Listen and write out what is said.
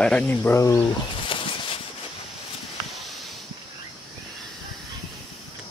Running, bro.